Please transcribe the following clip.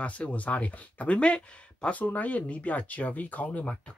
စိတ်ဝင်စားတယ်။ဒါပေမဲ့ဘာစီလိုနာရဲ့နည်းပြဂျာဗီခေါင်းထဲမှာတ